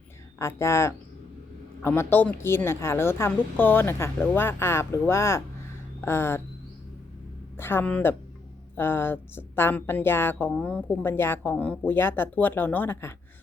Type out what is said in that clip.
อาจจะ เอามาต้มกินนะคะหรือทำลูกกลอนนะคะหรือว่าอาบหรือว่า ทำแบบ ตามปัญญาของภูมิปัญญาของปู่ย่าตาทวดเราเนาะนะคะ